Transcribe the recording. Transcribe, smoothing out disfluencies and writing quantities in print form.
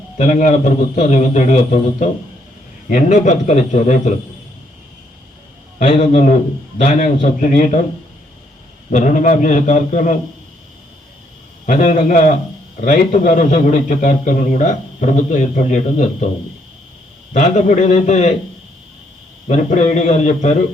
తెలంగాణ ప్రభుత్వం, రేవంత్ రెడ్డి గారి ప్రభుత్వం ఎన్నో పథకాలు ఇచ్చారు రైతులకు. 500 ధాన్యానికి సబ్సిడీ ఇవ్వటం, మరి రుణమాఫీ చేసే కార్యక్రమం, అదేవిధంగా రైతు భరోసా కూడా ఇచ్చే కార్యక్రమం కూడా ప్రభుత్వం ఏర్పాటు చేయడం జరుగుతూ ఉంది. దాంతోపాటు ఏదైతే మరి ఇప్పుడే ఏడీ గారు చెప్పారు.